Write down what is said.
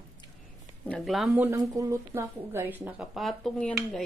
Naglamon ang kulot na ako, guys. Nakapatong yan, guys.